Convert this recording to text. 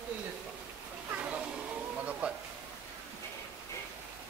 いいですか？まだかい。